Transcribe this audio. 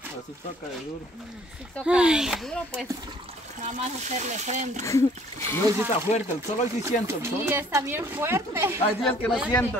Así toca de duro. Así toca de duro, pues nada más hacerle frente. No, sí está fuerte, el sol hoy sí siento el sol. Sí, está bien fuerte. Hay días que no siento.